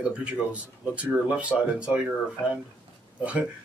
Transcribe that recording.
The preacher goes, look to your left side and tell your friend.